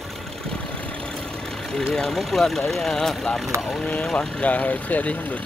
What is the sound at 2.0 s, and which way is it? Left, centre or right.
Speech, centre.